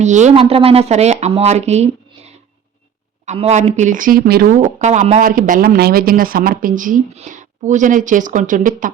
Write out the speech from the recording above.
ఏ మంత్రమైనా సరే అమ్మవారిని పిలిచి మీరు ఒక్క అమ్మవారికి బెల్లం నైవేద్యంగా సమర్పించి పూజ అనేది చేసుకొని చూడండి.